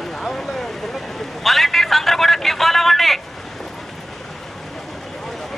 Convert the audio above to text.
Volunteers అందరూ కూడా queue follow అవ్వండి.